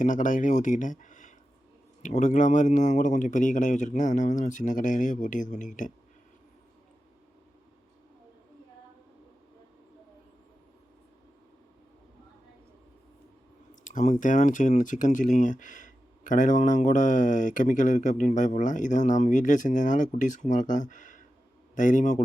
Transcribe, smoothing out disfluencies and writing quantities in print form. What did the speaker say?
சின்ன கடாயிலே ஊற்றிக்கிட்டேன். 1 கிலோ மாதிரி இருந்தால் கூட கொஞ்சம் பெரிய கடாய் வச்சுருக்கலாம். அதனால் வந்து நான் சின்ன கடாயிலேயே போட்டு இது பண்ணிக்கிட்டேன். நமக்கு தேவையான சிக்கன் சில்லிங்க. கடையில் வாங்கினா கூட கெமிக்கல் இருக்குது அப்படின்னு பயப்படலாம். இது வந்து நாம் வீட்டிலே செஞ்சதுனால குட்டீஸ்க்கு மறக்க தைரியமாக.